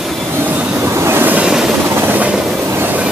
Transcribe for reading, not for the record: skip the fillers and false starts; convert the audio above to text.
(no speech)